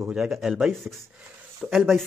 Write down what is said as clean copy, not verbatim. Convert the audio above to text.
हो जाएगा L/6। तो L/6।